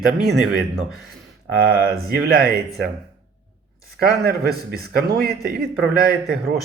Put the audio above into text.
Вітаміни видно. З'являється сканер, ви собі скануєте і відправляєте гроші.